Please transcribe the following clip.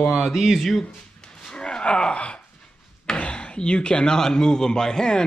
These you cannot move them by hand.